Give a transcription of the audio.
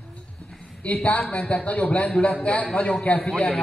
Itt átmentek nagyobb lendülettel, nagyon kell figyelni.